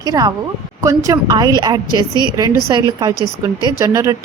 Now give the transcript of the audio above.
రావు. కొంచెం oil add చేసి రెండు సైడ్లు కాల్చేసుకుంటే జొన్న రొట్టె.